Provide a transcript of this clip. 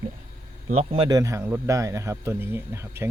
ล็อกเมื่อเดินห่างรถได้นะครับ ตัวนี้นะครับใช้